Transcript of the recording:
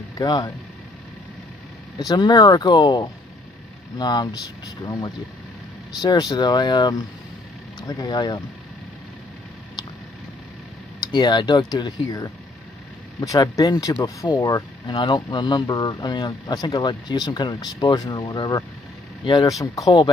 God. It's a miracle! Nah, I'm just screwing with you. Seriously, though, I think I dug through here, which I've been to before, and I don't remember, I mean, I think I, like, used some kind of explosion or whatever. Yeah, there's some coal back.